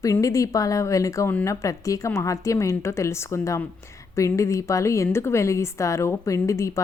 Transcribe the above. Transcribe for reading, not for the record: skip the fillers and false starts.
పిండి దీపాల వెనుక ఉన్న ప్రత్యేక మహత్యం ఏంటో తెలుసుకుందాం. పిండి దీపాలు ఎందుకు వెలిగిస్తారో, పిండి దీపాల.